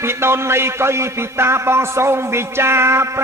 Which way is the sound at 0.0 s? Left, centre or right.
Right.